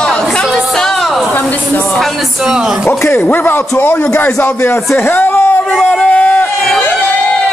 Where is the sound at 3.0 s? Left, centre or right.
Left.